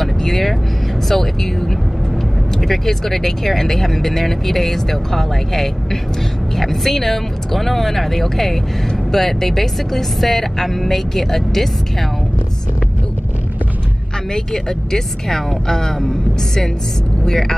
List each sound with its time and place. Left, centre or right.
0.0 s vehicle: centre
1.0 s speech: centre
2.7 s speech: centre
14.3 s speech: centre
17.2 s speech: centre